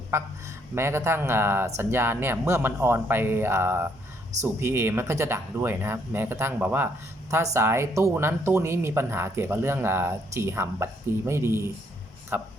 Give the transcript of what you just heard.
ปักแม้กระทั่งสัญญาณเนี่ยเมื่อมัน on ไป สู่ PA มันก็จะดังด้วยนะครับแม้กระทั่งแบบว่าถ้าสายตู้นั้นตู้นี้มีปัญหาเกี่ยวกับเรื่องจี่ห่ำบัตรดีไม่ดี ครับ